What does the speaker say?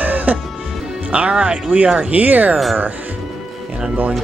Alright, we are here! And I'm going